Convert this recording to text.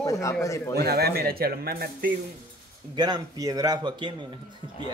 Una vez, mira, chelo, me metí un gran piedrazo aquí, mira.